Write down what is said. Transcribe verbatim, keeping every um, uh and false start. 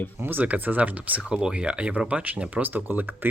Музика — це завжди психологія, а Євробачення — просто колектив.